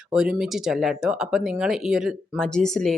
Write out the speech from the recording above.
ഒരുമിച്ച് ചൊല്ലാട്ടോ. അപ്പം നിങ്ങൾ ഈ ഒരു മജ്‌ലിസിലേക്ക്.